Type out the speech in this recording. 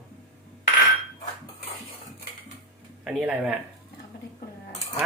อันนี้อะไรแม่ เอาไม่ได้เกลือ